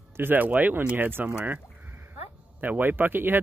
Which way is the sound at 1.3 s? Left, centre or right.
Right.